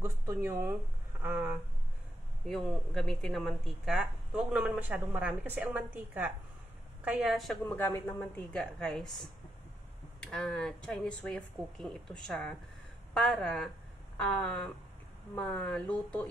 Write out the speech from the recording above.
Gusto nyong yung gamitin ng mantika. Huwag naman masyadong marami kasi ang mantika, kaya siya gumagamit ng mantika, guys. Chinese way of cooking ito siya para maluto.